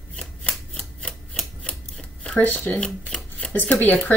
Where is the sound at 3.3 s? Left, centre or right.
Left.